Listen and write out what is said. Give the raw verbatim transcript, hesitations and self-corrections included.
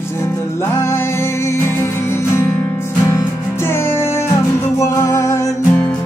In the light, damn the one.